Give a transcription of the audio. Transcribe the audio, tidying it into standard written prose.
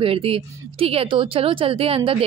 भीड़ थी, ठीक है। तो चलो चलते हैं अंदर।